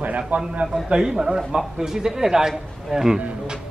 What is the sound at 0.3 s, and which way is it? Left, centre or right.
Speech, right.